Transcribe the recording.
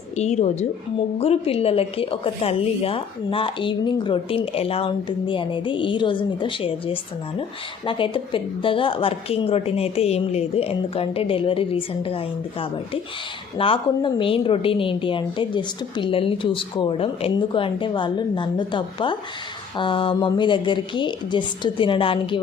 ఈరోజు ముగ్గురు పిల్లలకి ఒక తల్లిగా నా ఈవినింగ్ రొటీన్ ఎలా ఉంటుంది అనేది ఈరోజు మీతో షేర్ చేస్తున్నాను. నాకైతే పెద్దగా వర్కింగ్ రొటీన్ అయితే ఏం లేదు, ఎందుకంటే డెలివరీ రీసెంట్గా అయింది కాబట్టి. నాకున్న మెయిన్ రొటీన్ ఏంటి అంటే జస్ట్ పిల్లల్ని చూసుకోవడం. ఎందుకంటే వాళ్ళు నన్ను తప్ప మమ్మీ దగ్గరికి జస్ట్ తినడానికి.